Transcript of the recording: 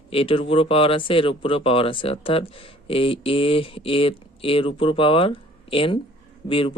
এটার উপরও পাওয়ার আছে, এর উপরেও পাওয়ার আছে, অর্থাৎ এই এ এর উপর পাওয়ার এন, বি এর উপর।